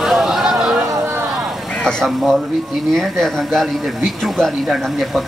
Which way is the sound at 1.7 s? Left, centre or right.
Centre.